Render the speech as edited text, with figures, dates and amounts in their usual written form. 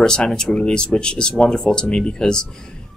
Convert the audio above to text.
Assignments we release, which is wonderful to me because